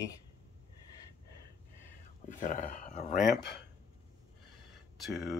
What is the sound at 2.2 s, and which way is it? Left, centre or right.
Speech, left.